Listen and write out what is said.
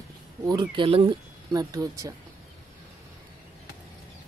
ஒரு கிழங்கு நட்டு வச்சேன்.